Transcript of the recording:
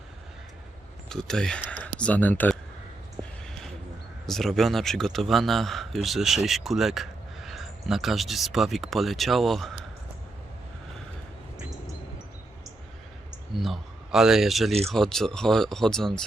Tutaj zanęta zrobiona, przygotowana, już ze 6 kulek na każdy spławik poleciało. No, ale jeżeli chodząc